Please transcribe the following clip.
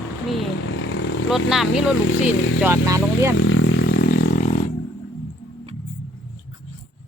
มี รถน้ำมีรถลูกศิษย์จอดหน้าโรงเรียน